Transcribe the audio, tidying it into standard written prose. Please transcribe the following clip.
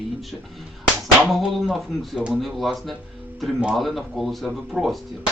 Інше. А сама головна функція, вони, власне, тримали навколо себе простір.